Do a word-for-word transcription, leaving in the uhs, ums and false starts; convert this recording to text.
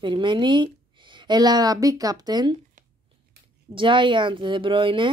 Περιμένει. Ελ Αραμπί Captain. Giant De Bruyne.